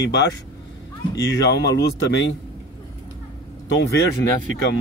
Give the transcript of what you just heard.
Embaixo e já uma luz também tom verde, né? Fica